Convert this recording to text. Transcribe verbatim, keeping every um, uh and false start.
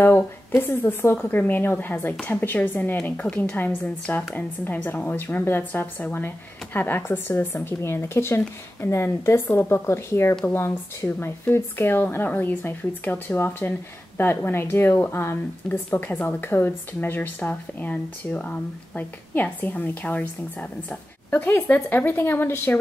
So this is the slow cooker manual that has like temperatures in it and cooking times and stuff, and sometimes I don't always remember that stuff, so I wanna have access to this, so I'm keeping it in the kitchen. And then this little booklet here belongs to my food scale. I don't really use my food scale too often, but when I do, um, this book has all the codes to measure stuff and to um, like, yeah, see how many calories things have and stuff. Okay, so that's everything I wanted to share.